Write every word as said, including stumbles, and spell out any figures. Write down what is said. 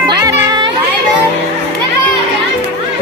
Bye bye.